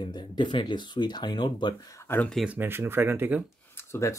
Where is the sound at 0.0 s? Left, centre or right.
Left.